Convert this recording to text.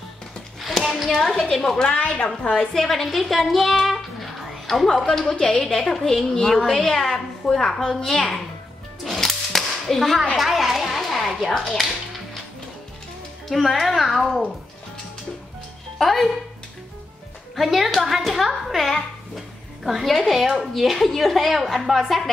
Các em nhớ cho chị một like, đồng thời share và đăng ký kênh nha. Ủng hộ kênh của chị để thực hiện nhiều cái khui hộp hơn nha. Có hai cái vậy. Cái là dở ẹt. Nhưng mà nó ngầu. Ê, hình như nó còn hai cái hớp nè. Còn giới thiệu dĩa dưa leo anh Bo sát.